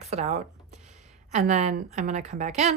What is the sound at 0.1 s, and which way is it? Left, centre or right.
A woman's voice, right.